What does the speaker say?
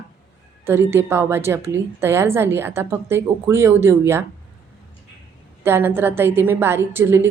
तर इथे पावभाजी आपली तयार झाली. आता फक्त एक उकळी येऊ देऊया. त्यानंतर आता इथे मी बारीक चिरलेली.